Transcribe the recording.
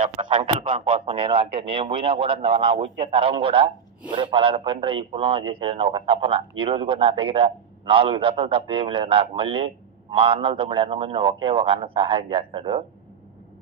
యొక్క సంకల్పం కోసం నేను అంటే నేను పోయినా కూడా నా వచ్చే తరం కూడా ఒరే పలానా పని ఈ కులంలో చేసేయని ఒక తపన. ఈ రోజు కూడా నా దగ్గర 4 జతలు తప్ప ఏమి లేదు. నాకు మళ్ళీ మా అన్నల తమ్ముడు ఎంతమందిని ఒకే ఒక అన్న సహాయం చేస్తాడు.